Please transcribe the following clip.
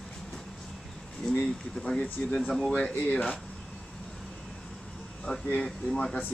Ini kita panggil Children Somewhere A lah. Okey, terima kasih.